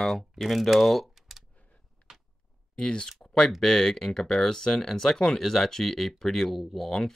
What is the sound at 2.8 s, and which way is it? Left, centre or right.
Speech, left.